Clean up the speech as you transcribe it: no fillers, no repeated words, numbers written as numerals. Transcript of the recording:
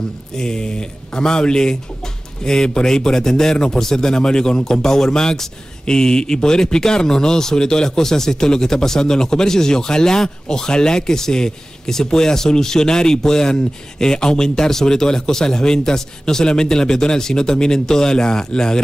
Amable por ahí, por atendernos, por ser tan amable con Power Max y poder explicarnos, ¿no?, sobre todas las cosas, esto es lo que está pasando en los comercios, y ojalá, ojalá que se pueda solucionar y puedan aumentar sobre todas las cosas las ventas, no solamente en la peatonal, sino también en toda la